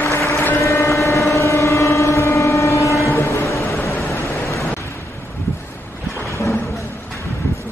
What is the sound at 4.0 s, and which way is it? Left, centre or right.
Vehicle, left.